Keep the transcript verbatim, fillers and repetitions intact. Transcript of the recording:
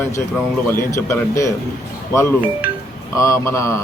క్రమంలో వాళ్ళు ఏం చెప్పారంటే, వాళ్ళు ఆ, మన.